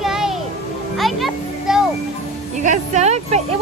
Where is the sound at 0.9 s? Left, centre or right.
Centre.